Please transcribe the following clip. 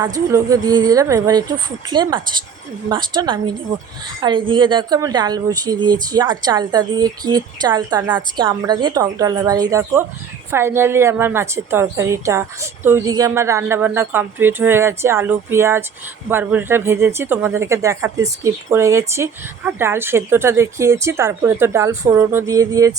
মাছগুলোকে দিয়ে দিলাম। এবার একটু ফুটলে মাছটা নামিয়ে নেবো। আর এদিকে দেখো আমি ডাল বসিয়ে দিয়েছি। আর চালতা দিয়ে কি চালতা না, আজকে আমরা দিয়ে টক ডাল হবে। আর এই দেখো ফাইনালি আমার মাছের তরকারিটা। তো ওইদিকে আমার রান্না বান্না কমপ্লিট হয়ে গেছে। আলু পেঁয়াজ বরবটিটা ভেজেছি, তোমাদেরকে দেখাতে স্কিপ করে গেছি। আর ডাল সেদ্ধটা দেখিয়েছি, তারপরে তো ডাল ফোড়নও দিয়ে দিয়েছি।